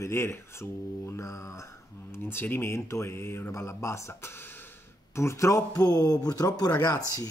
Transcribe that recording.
Vedere su un inserimento e una palla bassa. Purtroppo, purtroppo ragazzi,